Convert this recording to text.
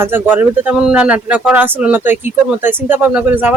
ঘরের ভিতরে তেমন রান্না টান্না করা আসলো না, তো কি করবো তাই চিন্তা ভাবনা করে যাওয়া।